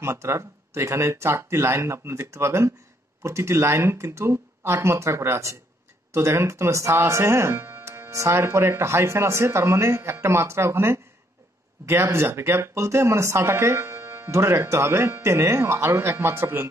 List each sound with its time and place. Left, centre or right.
0.0 s speech: right